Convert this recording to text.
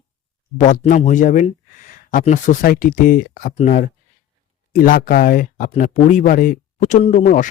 বদনাম হয়ে যাবেন। আপনার সোসাইটিতে, আপনার এলাকায়, আপনার পরিবারে প্রচণ্ডময়।